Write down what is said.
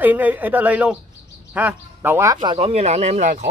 In Italy luôn ha. Đầu áp là cũng như là anh em là khỏi.